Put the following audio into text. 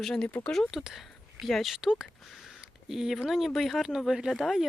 Вже не покажу, тут 5 штук. І воно ніби й гарно виглядає.